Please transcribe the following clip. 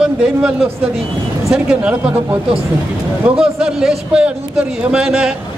దేనివల్ల వస్తుంది? సరిగ్గా నడపకపోతే వస్తుంది. ఒక్కోసారి లేచిపోయి అడుగుతారు, ఏమైనా?